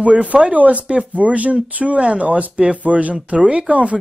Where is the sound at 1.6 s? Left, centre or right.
Right.